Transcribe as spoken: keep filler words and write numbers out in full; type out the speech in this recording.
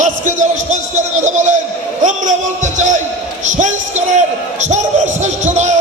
আজকে যারা সংস্কারের কথা বলেন, আমরা বলতে চাই সংস্কারের সর্বশ্রেষ্ঠ নায়ক।